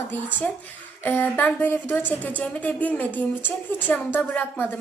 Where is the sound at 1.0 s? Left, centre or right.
Left.